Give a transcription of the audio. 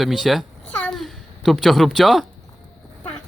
Misie? Tupcio chrupcio? Tak.